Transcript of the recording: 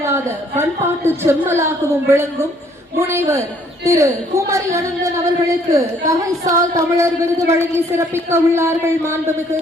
பண்பாட்டு செம்மலாகவும் விளங்கும் முனைவர் திரு குமரி அனந்தன் அவர்களுக்கு தகைசால் தமிழர் விருது வழங்கி சிறப்பிக்க உள்ளார்கள் மாண்புமிகு.